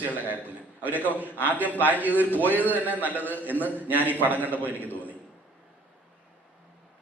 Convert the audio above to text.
കാര്യത്തിന് അവരൊക്കെ ആദ്യം പ്ലാൻ ചെയ്ത് പോയത് തന്നെ നല്ലത് എന്ന് ഞാൻ ഈ പടം കണ്ടപ്പോൾ എനിക്ക് തോന്നി.